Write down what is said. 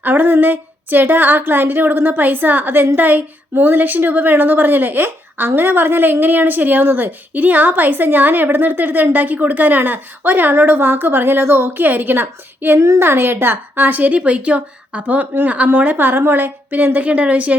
അവിടെ നിന്നേ. ചേട്ടാ, ആ ക്ലയൻറ്റിന് കൊടുക്കുന്ന പൈസ അതെന്തായി? 3 ലക്ഷം രൂപ വേണമെന്ന് പറഞ്ഞല്ലേ? അങ്ങനെ പറഞ്ഞാൽ എങ്ങനെയാണ് ശരിയാവുന്നത്? ഇനി ആ പൈസ ഞാൻ എവിടെ നിന്ന് എടുത്തെടുത്ത് ഉണ്ടാക്കി കൊടുക്കാനാണ്? ഒരാളോട് വാക്ക് പറഞ്ഞാൽ അത് ഓക്കെ ആയിരിക്കണം. എന്താണ് ചേട്ടാ? ആ ശരി, പൊയ്ക്കോ. അപ്പോൾ മോളെ പറ മോളെ, പിന്നെ എന്തൊക്കെയുണ്ടല്ലോ വിശേഷം?